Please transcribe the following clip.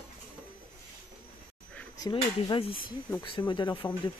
Sinon, il y a des vases ici. Donc ce modèle en forme de